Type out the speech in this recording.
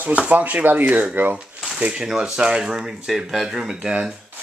This was functioning about a year ago. Takes you into a side room. You can say a bedroom, a den.